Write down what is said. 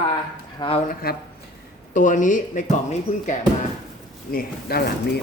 เท้านะครับ ตัวนี้ในกล่องนี้เพิ่งแกะมา นี่ด้านหลังนี้